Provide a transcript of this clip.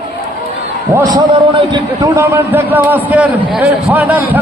অসাধারণ একটি টুর্নামেন্ট দেখলাম আজকের এই ফাইনাল।